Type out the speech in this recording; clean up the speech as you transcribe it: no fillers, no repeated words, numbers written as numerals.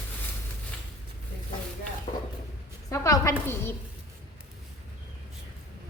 29,000 กีบ